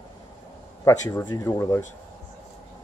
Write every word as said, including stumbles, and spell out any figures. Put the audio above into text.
I've actually reviewed all of those.